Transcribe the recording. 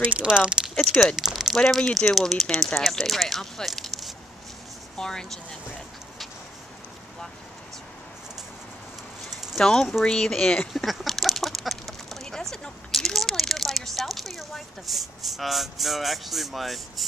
Well, it's good. Whatever you do will be fantastic. Yeah, but you're right. I'll put orange and then red. Block your face right there. Don't breathe in. Well, he doesn't know. You normally do it by yourself, or your wife does it? No, actually, my